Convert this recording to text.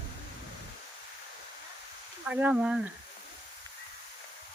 Alama.